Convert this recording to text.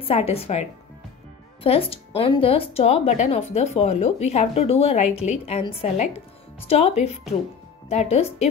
Satisfied. First, on the stop button of the for loop, we have to do a right click and select stop if true. That is, if